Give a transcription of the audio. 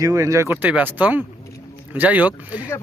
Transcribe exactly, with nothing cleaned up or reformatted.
View enjoy করতেই ব্যস্ত। যাই হোক।